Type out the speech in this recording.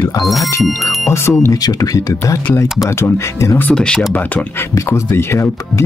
Alert you. Also, make sure to hit that like button and also the share button because they help.